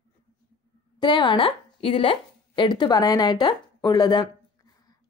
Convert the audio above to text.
ഇത്രയുമാണ് ഇതിൽ എടുത്തു പറയാനായിട്ട് ഉള്ളത്.